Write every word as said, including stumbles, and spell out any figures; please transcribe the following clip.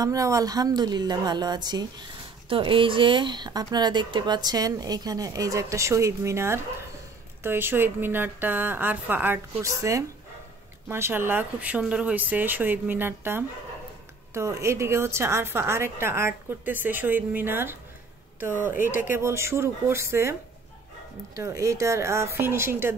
আমরাও আলহামদুলিল্লাহ ভালো আছি। তো এই যে আপনারা দেখতে পাচ্ছেন এখানে এই যে একটা শহীদ মিনার। তো এই শহীদ মিনারটা আরফা আর্ট করছে, মাশাআল্লাহ খুব সুন্দর হয়েছে শহীদ মিনারটা। তো এইদিকে হচ্ছে আরফা আরেকটা আর্ট করতেছে শহীদ মিনার। তো এইটা কেবল শুরু করছে, তো এইটার ফিনিশিংটা।